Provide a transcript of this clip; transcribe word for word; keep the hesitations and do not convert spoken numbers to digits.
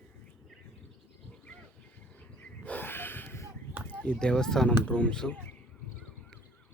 ఈ దేవస్థానం రూమ్స్.